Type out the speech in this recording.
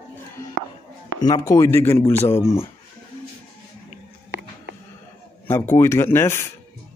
N ap kore 2 grenn boul sa yo pou mwen. N ap kore 39.